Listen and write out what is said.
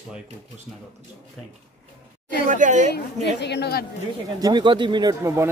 भएको घोषणा गर्दछु। Thank you. तिमी कति मिनटमा बना?